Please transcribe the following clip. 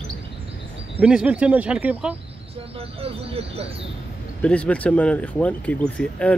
بالنسبة للثمن شحال كيبقى؟ ثمن 1100 درهم. بالنسبة للثمن الاخوان كيقول فيه.